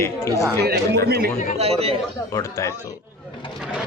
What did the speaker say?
KG ಲೆಕ್ಕದಲ್ಲೆಲ್ಲ ತಗೊಂಡು ಹೊರಡ್ತಾಯಿತ್ತು.